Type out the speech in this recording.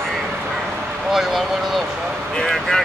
Oh, you want one of those, huh? Yeah, I gotta.